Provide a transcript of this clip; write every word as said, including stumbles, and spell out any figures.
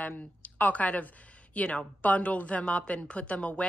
Um, I'll kind of, you know, bundle them up and put them away.